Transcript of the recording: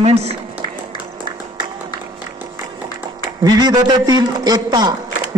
विविधतेतील एकता.